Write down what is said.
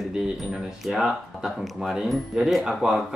Di Indonesia tahun kemarin. Jadi aku